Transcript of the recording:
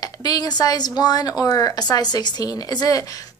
Being a size 1 or a size 16, is it